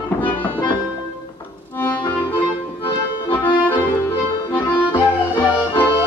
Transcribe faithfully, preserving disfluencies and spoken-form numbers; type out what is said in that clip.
(no speech)